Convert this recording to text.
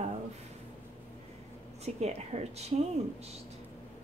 To get her changed.